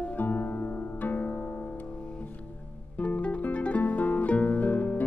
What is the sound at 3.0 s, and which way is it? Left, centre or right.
Music, left.